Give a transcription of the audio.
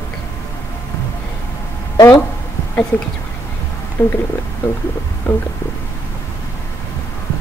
Oh, I think it's running away. I'm gonna run. I'm gonna run. I'm gonna run.